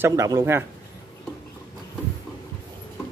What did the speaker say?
Sống động luôn ha.